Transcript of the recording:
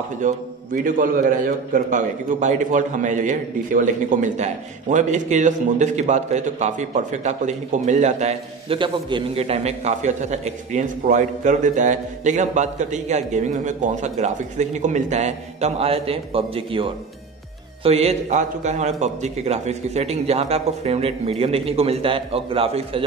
जो video call वगैरह जो कर पाओगे, क्योंकि बाय डिफॉल्ट हमें जो ये डिसेबल देखने को मिलता है। वहीं पे इसके जो स्मूथनेस की बात करें तो काफ़ी परफेक्ट आपको देखने को मिल जाता है, जो कि आपको गेमिंग के टाइम में काफ़ी अच्छा सा एक्सपीरियंस प्रोवाइड कर देता है। लेकिन अब बात करते हैं कि यार गेमिंग में हमें कौन सा ग्राफिक्स देखने को मिलता है, तो हम आ जाते हैं पबजी की ओर। तो ये आ चुका है हमारे पबजी के ग्राफिक्स की सेटिंग, जहाँ पे आपको frame rate medium देखने को मिलता है और ग्राफिक्स है जो।